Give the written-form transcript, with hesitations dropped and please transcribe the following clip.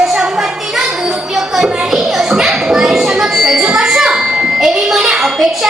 સંપત્તિનો દુરુપયોગ કરવાની યોજના મારી સમક્ષ રજૂ કરશો એવી મને અપેક્ષા.